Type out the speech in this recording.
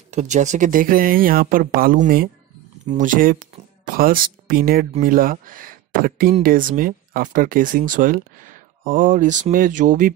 तो जैसे कि देख रहे हैं यहाँ पर बालू में मुझे फर्स्ट पिनहेड मिला 13 डेज में after casing soil. और इसमें जो भी